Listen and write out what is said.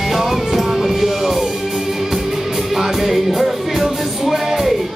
Long time ago, I made her feel this way.